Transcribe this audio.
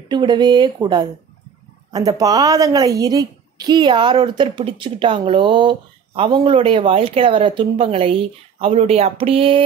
விட்டு விடவே கூடாது. அந்த பாதங்களை இறுக்கி யார் ஒருத்தர் பிடிச்சுக்கிட்டாங்களோ அவங்களுடைய வாழ்க்கையில வர துன்பங்களை அவளுடைய அப்படியே.